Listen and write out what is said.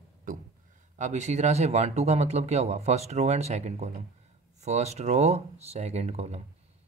2। अब इसी तरह से 1 2 का मतलब क्या हुआ, first row and second column, first row second column।